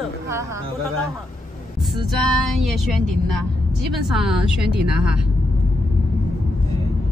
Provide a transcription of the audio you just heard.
好好，拜拜。瓷砖也选定了，基本上选定了哈。